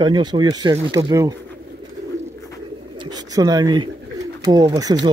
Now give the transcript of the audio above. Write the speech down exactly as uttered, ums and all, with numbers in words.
Niosą jeszcze, jakby to był co najmniej połowa sezonu.